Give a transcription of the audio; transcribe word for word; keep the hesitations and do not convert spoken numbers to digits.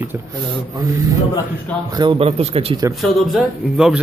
Читер. Hello, братушка. Hello, братушка читер. Все dobrze? Dobrze.